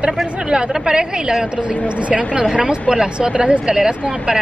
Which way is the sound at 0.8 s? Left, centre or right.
Right.